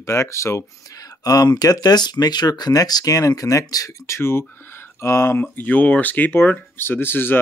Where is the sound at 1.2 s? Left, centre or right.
Left.